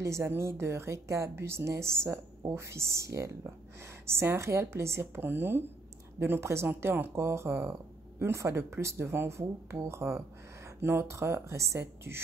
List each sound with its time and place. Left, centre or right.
0.0 s a woman's voice: right